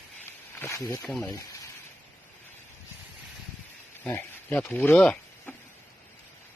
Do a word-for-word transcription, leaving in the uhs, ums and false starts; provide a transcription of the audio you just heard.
จักสิเฮ็ดจังไหน นี่อย่าถูเด้อ